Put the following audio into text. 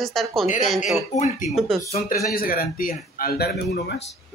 A estar contento. Era el último. Son 3 años de garantía. Al darme uno más.